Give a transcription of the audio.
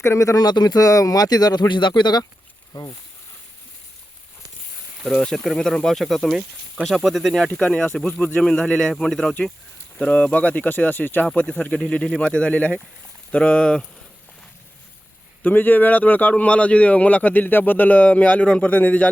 शेतकरी मित्रांनो, तुम्ही माती जरा थोडीशी दाखवता का? हो. तर शेतकरी मित्रांनो, पाहू शकता तुम्ही कशा पद्धतीने या ठिकाणी असे भुसभुस जमीन झालेली आहे पंडितरावची. तर बघा ती कशी अशी चहापत्तीसारखी ढिली ढिली माती झालेली आहे. तर तुम्ही जे वेळात वेळ काढून मला जी मुलाखत दिली त्याबद्दल मी अलिरान प्रतिनिधी.